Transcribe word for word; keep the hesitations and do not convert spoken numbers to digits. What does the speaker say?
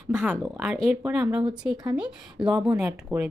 ভালো। আর এরপরে আমরা হচ্ছে এখানে লবণ অ্যাড করে।